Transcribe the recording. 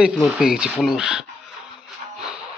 Floor পেয়ে গেছি, floor.